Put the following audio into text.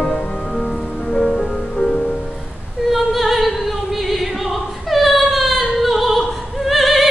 L'anello mio, l'anello, ei.